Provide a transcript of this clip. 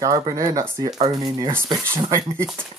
Scarab in here, and that's the only Neo-Spacian I need.